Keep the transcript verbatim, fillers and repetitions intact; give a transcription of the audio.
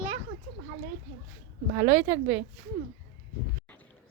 হচ্ছে ভালোই থাকবে। ভালোই থাকবে। হুম।